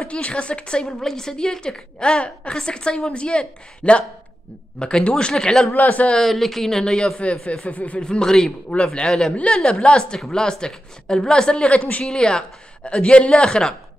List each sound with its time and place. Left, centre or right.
0.0 s a woman's voice: left
0.8 s a woman's voice: centre
5.7 s a man's voice: left
6.1 s a woman's voice: centre
7.4 s a woman's voice: left
8.0 s a woman's voice: centre
12.0 s a woman's voice: centre